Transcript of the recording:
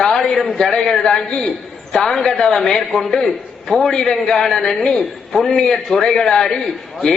தாளிரும் ஜடைகள் தாங்கி தாங்கதவ மேற்கொண்டு பூடி வெங்கான நன்னி புண்ணிய துறைகளாடி.